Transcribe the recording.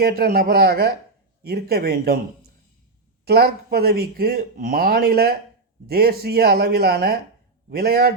ஏற்ற நபராக இருக்க வேண்டும். கிளர்க் பதவிக்கு மாநில, தேசிய அளவிலான விளையாட்டு.